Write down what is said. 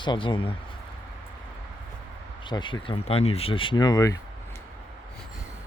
Sadzone w czasie kampanii wrześniowej.